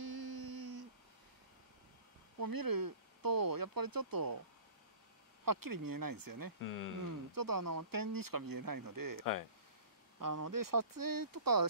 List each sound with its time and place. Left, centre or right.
0.0 s a sound: right
2.3 s speech: right
5.4 s speech: right
6.6 s speech: left
7.0 s speech: right
9.2 s speech: left
10.1 s speech: right